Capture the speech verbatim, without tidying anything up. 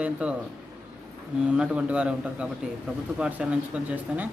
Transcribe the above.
ఉన్నటువంటి వారే ఉంటారు. కాబట్టి ప్రభుత్వ పాఠశాలను ఎంచుకొని చేస్తేనే.